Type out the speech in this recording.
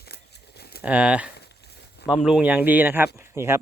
บำรุงอย่างดีนะครับนี่ครับ